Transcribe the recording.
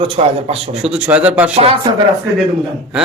6500 টাকা। শুধু 6500? 5000 আজকে দিয়ে দেবো জান। হ্যাঁ।